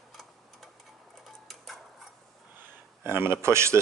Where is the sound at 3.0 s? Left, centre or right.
Right.